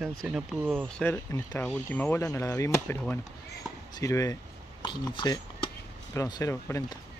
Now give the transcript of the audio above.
Chance no pudo ser en esta última bola, no la vimos, pero bueno, sirve 15, perdón, 0, 40.